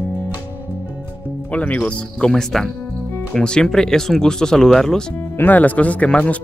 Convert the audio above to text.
Hola amigos, ¿cómo están? Como siempre es un gusto saludarlos. Una de las cosas que más nos